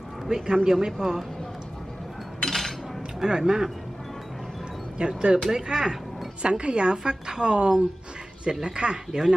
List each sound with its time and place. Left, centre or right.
0.3 s speech: right
2.4 s cutlery: centre
3.2 s speech: right
4.9 s a woman's voice: right
6.4 s a woman's voice: right